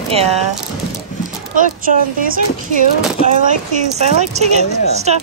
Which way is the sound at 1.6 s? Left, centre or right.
Right.